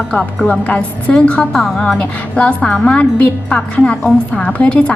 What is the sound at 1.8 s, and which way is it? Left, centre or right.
A woman's voice, centre.